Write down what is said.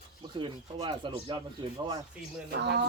เมื่อคืนเพราะว่าสรุปยอดเมื่อคืนเพราะว่า 41,000